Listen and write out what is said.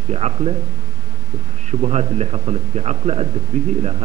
في عقله، الشبهات اللي حصلت في عقله أدت به إلى.